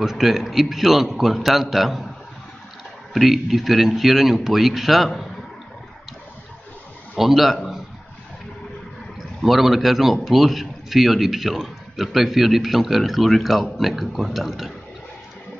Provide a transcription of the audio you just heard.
Pošto je y konstanta pri diferenciranju po x-a, onda moramo da kažemo plus phi od y, jer to je phi od y, kažem, služi kao neka konstanta.